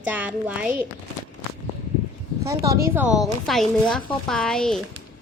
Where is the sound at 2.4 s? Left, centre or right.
Centre.